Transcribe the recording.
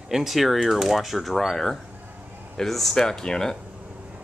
Interior washer dryer. It is a stack unit.